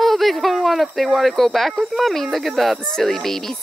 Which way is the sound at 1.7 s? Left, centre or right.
Centre.